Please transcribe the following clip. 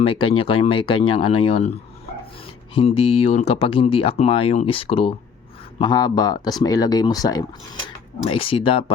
May kanyang ano yon. Hindi yun kapag hindi akma yung screw, mahaba, tas mailagay mo sa maiksi dapat.